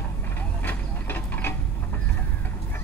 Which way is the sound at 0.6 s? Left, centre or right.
Left.